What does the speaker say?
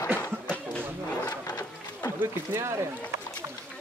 अबे कितने आ रहे हैं?